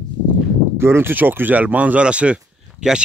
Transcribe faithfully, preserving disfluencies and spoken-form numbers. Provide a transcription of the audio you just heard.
Görüntü çok güzel, manzarası.